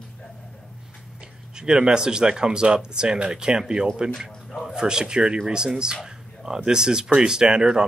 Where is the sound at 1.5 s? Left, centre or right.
Centre.